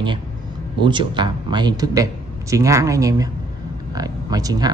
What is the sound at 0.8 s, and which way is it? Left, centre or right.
Speech, centre.